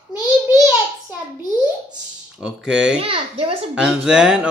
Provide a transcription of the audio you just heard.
Maybe it's a beach. Okay. Yeah, there was a beach. And then,